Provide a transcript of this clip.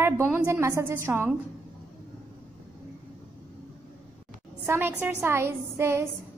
Our bones and muscles strong. Some exercises.